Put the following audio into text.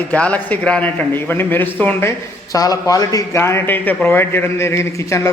Galaxy granite అండి. ఇవన్నీ మెరుస్తూ ఉంటాయి. చాలా క్వాలిటీ గ్రానైట్ అయితే ప్రొవైడ్ చేయడం జరిగింది కిచెన్లో.